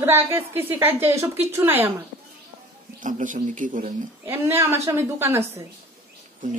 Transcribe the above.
Case কিসি কাজ এসব কিচ্ছু নাই আমার। আপনার স্বামী কি করেন? এমনি আমার স্বামী দোকান আছে। কোন?